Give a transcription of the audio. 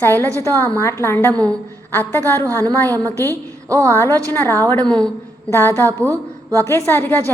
శైలజతో ఆ మాటలు అండము, అత్తగారు హనుమాయమ్మకి ఓ ఆలోచన రావడము దాదాపు ఒకేసారిగా.